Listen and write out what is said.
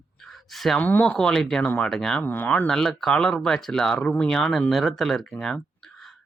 செம்ம குவாலிட்டியான மாடுங்க. மாடு நல்ல கலர் பேட்சில் அருமையான நிறத்தில் இருக்குங்க.